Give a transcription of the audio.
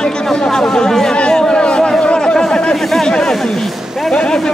Ancora, ancora, fermati, fermati, fermati.